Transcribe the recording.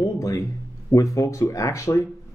Only with folks who actually